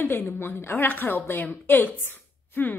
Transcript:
In the morning, around kind of 8.